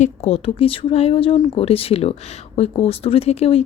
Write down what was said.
কত কিছুর আয়োজন করেছিল। ওই কস্তুরি থেকে ওই।